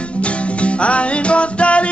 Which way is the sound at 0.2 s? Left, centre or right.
Left.